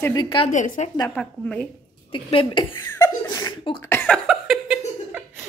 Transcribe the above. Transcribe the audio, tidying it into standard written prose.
É brincadeira, será que dá pra comer? Tem que beber.